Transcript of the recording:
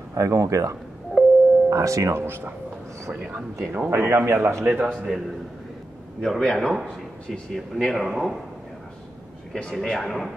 A ver cómo queda. Así nos gusta. Fue elegante, ¿no? Hay que cambiar las letras del... De Orbea, ¿no? Sí. Sí, negro, ¿no? Sí, que se lea, ¿no?